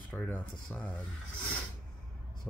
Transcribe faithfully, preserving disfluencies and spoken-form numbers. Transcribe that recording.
Straight out the side. So.